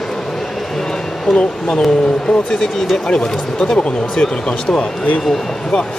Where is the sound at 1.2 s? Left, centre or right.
Left.